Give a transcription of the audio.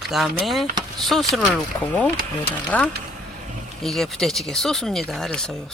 그 다음에 소스를 넣고 여기다가 이게 부대찌개 소스입니다. 그래서 요